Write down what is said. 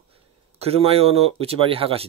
車用の内張り剥がし。